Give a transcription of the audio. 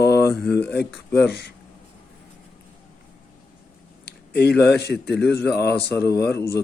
Allahu Ekber. Eyla'ya şeddeliyoruz ve asarı var.